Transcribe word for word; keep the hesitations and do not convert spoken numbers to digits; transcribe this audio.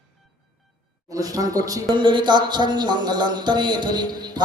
অনুষ্ঠান করছি। পুণ্ডরীকাক্ষং মঙ্গলন্তরে ধরি।